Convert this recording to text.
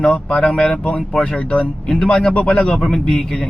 No? Parang meron pong enforcer doon. Yung dumaan nga po pala, government vehicle yung